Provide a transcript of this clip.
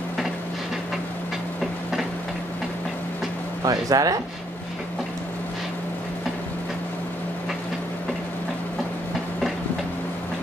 Alright, is that it?